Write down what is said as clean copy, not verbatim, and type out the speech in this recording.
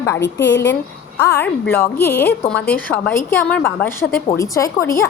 বাড়িতে এলেন। আর ব্লগে তোমাদের সবাইকে আমার বাবার সাথে পরিচয় করিয়ে।